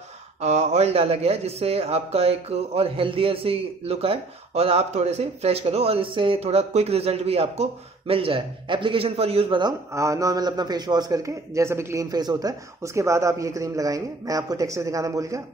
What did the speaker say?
Oil डाला गया है, जिससे आपका एक और हेल्दियर सी लुक आए और आप थोड़े से फ्रेश करो और इससे थोड़ा क्विक रिजल्ट भी आपको मिल जाए। Application for use बताऊँ, नॉर्मल अपना फेस वॉश करके जैसा भी क्लीन फेस होता है उसके बाद आप ये क्रीम लगाएंगे। मैं आपको टेक्सचर दिखाना भूल गया।